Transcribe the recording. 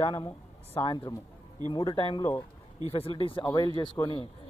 మధ్యాహ్నము, సాయంత్రము ఈ మూడు టైంలో ఈ ఫెసిలిటీస్ అవైల్ చేసుకొని.